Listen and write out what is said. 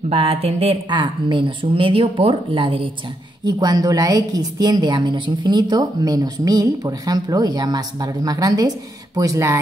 Va a tender a menos un medio por la derecha. Y cuando la x tiende a menos infinito, menos 1000, por ejemplo, y ya más valores más grandes, pues la